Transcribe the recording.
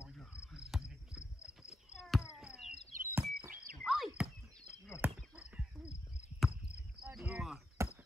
Ollie! Oh dear.